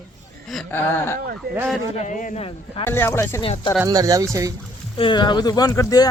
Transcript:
હા. એટલે આપણે છે ને અત્યારે અંદર જ આવી છે. એ આ બધું બંધ કરી દે.